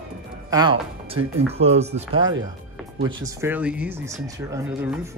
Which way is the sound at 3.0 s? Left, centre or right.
Centre.